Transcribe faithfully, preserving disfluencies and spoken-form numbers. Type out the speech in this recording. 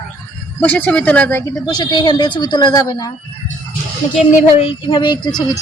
বসে ছবি তোলা যায়, কিন্তু বসে তো এখান থেকে ছবি তোলা যাবে না, নাকি এমনি ভাবে এভাবে একটু ছবি।